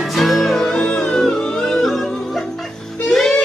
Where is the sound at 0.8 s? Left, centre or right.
Centre.